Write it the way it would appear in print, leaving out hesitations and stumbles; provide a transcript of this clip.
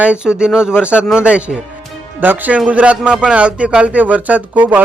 Inch સુધીનો જ વરસાદ નોંધાય છે. દક્ષિણ ગુજરાતમાં પણ આવતીકાલથી વરસાદ ખૂબ.